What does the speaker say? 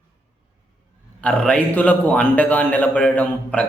రైతులకు అండగా నిలబడడం.